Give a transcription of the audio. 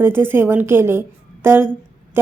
साखरेचे सेवन केले तर.